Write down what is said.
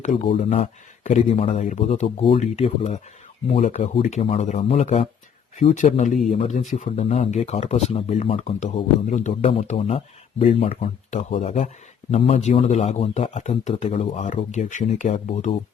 ಗೋಲ್ಡನ್ನು ಖರೀದಿ ಮಾಡೋದಾಗಿರ್ಬೋದು ಅಥವಾ ಗೋಲ್ಡ್ ETFಗಳ ಮೂಲಕ ಹೂಡಿಕೆ ಮಾಡೋದರ ಮೂಲಕ ಫ್ಯೂಚರ್ನಲ್ಲಿ ಎಮರ್ಜೆನ್ಸಿ ಫಂಡನ್ನು ಹಂಗೆ ಕಾರ್ಪಸನ್ನು ಬಿಲ್ಡ್ ಮಾಡ್ಕೊತ ಹೋಗ್ಬೋದು. ಅಂದರೆ ಒಂದು ದೊಡ್ಡ ಮೊತ್ತವನ್ನು ಬಿಲ್ಡ್ ಮಾಡ್ಕೊತ ಹೋದಾಗ ನಮ್ಮ ಜೀವನದಲ್ಲಿ ಆಗುವಂಥ ಅತಂತ್ರತೆಗಳು, ಆರೋಗ್ಯ ಕ್ಷೀಣಿಕೆ ಆಗ್ಬೋದು.